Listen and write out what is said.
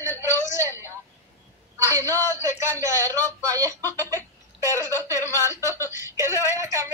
Problema. Si no se cambia de ropa, ya. Perdón, hermano, que se vaya a cambiar.